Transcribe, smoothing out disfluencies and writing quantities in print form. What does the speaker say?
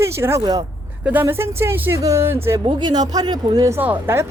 인식을 하고요. 그 다음에 생체 인식은 이제 모기나 파리를 보내서.